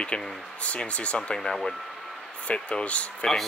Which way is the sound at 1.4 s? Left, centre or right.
Centre.